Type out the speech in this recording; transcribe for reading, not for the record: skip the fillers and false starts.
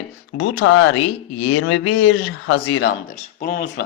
Bu tarih 21 Haziran'dır. Bunu unutma.